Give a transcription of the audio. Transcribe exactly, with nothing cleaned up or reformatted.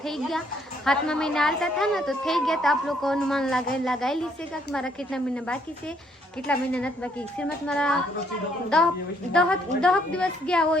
થઈ ગયા. સાતમા મહિના હાલતા હતા ને તો થઈ ગયા. તો આપ લોકો અનુમાન લગાઈ લગાવી છે કે મારા કેટલા મહિના બાકી છે, કેટલા મહિના નથી બાકી. શ્રીમત મારા દહ દહ દહક દિવસ ગયા હોય.